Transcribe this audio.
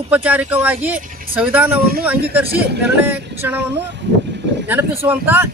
ಔಪಚಾರಿಕವಾಗಿ ಸಂವಿಧಾನವನ್ನು ಅಂಗೀಕರಿಸಿ ನಿರ್ಣಯ ಕ್ಷಣವನ್ನು ನೆನಪಿಸುವಂಥ.